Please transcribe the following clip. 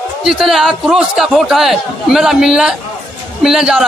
जितने आक्रोश का वोट है मेरा मिलने जा रहा।